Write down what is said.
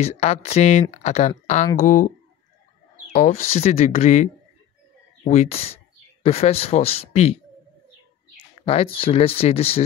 Is acting at an angle of 60 degree with the first force P, right? So let's say this